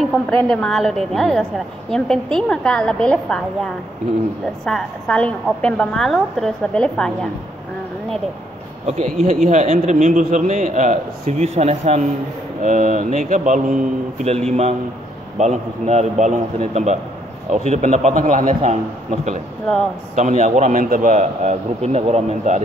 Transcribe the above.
Komprende malu de'it, ya, yang penting maka labele falla. Saling open ba malu, terus labele falla. Ne'e de'it. Oke, iha entre membru sira-ne'e, servisu hanesan ne'e ka balun fila liman, balun funsionáriu, balun hanesan ne'e tanba orsida pendapatan kan la hanesan, loos ka lae? Loos. Tanba nia agora aumenta ba grupu ne'e agora aumenta